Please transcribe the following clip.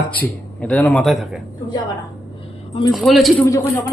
যাচ্ছি, এটা যেন মাথায় থাকে। তুমি যাবা না, আমি বলেছি তুমি যখন যাবা।